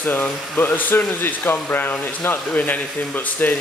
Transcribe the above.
But as soon as it's gone brown, it's not doing anything but staying.